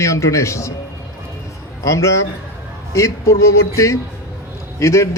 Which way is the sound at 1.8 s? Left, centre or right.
Left.